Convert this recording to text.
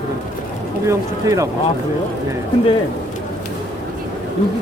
소형 주택이라고. 아, 그래요? 네. 근데 여기.